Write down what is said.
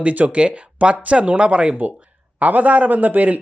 സംബന്ധിച്ചൊക്കെ പച്ച നുണ പറയുമ്പോൾ അവതാരമെന്ന പേരിൽ.